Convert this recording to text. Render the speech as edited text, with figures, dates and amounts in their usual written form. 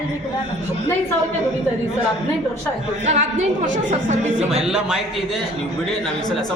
15,000ಕ್ಕೆ ದುಡಿತಾ ಇದೀವಿ ಸರ್. 18 ವರ್ಷ ಆಯ್ತು. ಸರ್, 18 ವರ್ಷ ಸರ್ ಸರ್ವಿಸ್. ನಿಮ್ಮ ಎಲ್ಲ ಮಾಹಿತಿ ಇದೆ, ನೀವು ಬಿಡಿ. ನಾವು ಈ ಸಲ.